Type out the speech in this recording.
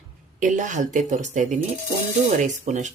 ಎಲ್ಲ ಅಳತೆ ತೋರಿಸ್ತಾ ಇದ್ದೀನಿ. 1.5 ಸ್ಪೂನಷ್ಟು.